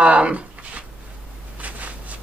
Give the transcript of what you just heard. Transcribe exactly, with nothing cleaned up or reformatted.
Um,